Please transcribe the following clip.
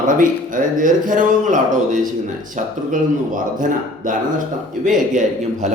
മറവി, അതായത് ദീർഘരോഗങ്ങളാട്ടോ ഉദ്ദേശിക്കുന്നത്. ശത്രുക്കളിൽ നിന്ന് വർധന, ധനനഷ്ടം ഇവയൊക്കെ ആയിരിക്കും ഫലം.